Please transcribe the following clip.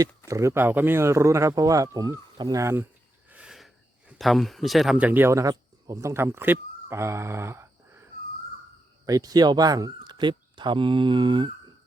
หรือเปล่าก็ไม่รู้นะครับ เพราะว่าผมทำงาน ทำไม่ใช่ทำอย่างเดียวนะครับ ผมต้องทำคลิป ไปเที่ยวบ้างคลิปทำ